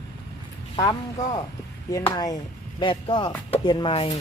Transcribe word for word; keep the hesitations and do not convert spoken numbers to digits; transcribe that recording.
ปั๊มก็เปลี่ยนใหม่ แบตก็เปลี่ยนใหม่